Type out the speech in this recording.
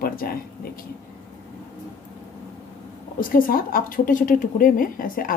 पड़ जाए। देखिए उसके साथ आप छोटे छोटे टुकड़े में ऐसे।